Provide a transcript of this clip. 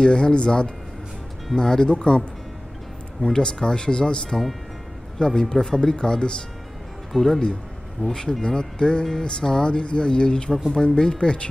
É realizado na área do campo, onde as caixas já vêm pré-fabricadas por ali. Vou chegando até essa área e aí a gente vai acompanhando bem de pertinho.